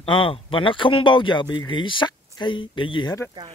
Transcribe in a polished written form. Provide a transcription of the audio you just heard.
Và nó không bao giờ bị gỉ sắt hay bị gì hết á.